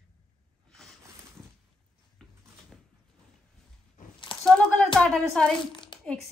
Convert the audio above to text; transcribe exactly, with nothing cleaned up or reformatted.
Solo colour chart है सारे एक।